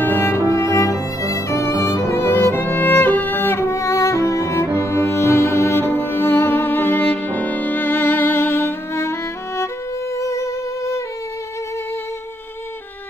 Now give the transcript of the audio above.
(no speech)